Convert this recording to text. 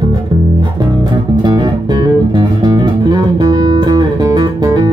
(no speech)